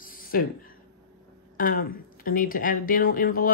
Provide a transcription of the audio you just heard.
Soon. I need to add a dental envelope.